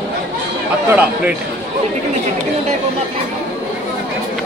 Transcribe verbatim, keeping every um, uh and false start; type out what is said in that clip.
అక్కడ ప్లేట్.